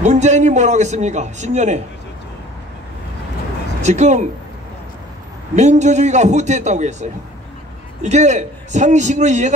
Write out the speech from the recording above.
문재인이 뭐라고 했습니까? 신년에 지금 민주주의가 후퇴했다고 했어요. 이게 상식으로 이해가.